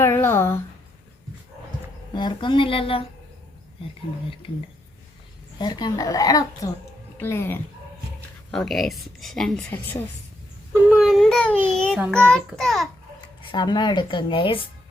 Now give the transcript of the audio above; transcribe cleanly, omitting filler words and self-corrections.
ഉള്ളോ? വേർക്കുന്നില്ലല്ലോ. വേർക്കണ്ട, വേർക്കണ്ട, വേർക്കണ്ട, വേറെ. Okay, success. സമയമെടുക്കും, സമയമെടുക്കും ഗൈസ്.